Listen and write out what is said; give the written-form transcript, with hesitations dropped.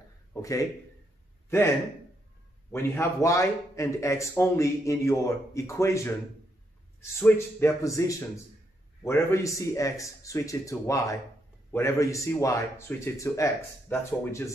Okay? Then, when you have y and x only in your equation, switch their positions. Wherever you see x, switch it to y. Wherever you see y, switch it to x. That's what we just